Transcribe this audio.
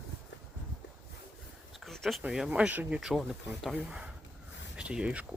Скажу чесно, я майже нічого не пам'ятаю з тієї школи.